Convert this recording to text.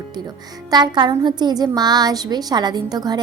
তার কারণ হচ্ছে এই যে মা আসবে, সারাদিন তো ঘরে।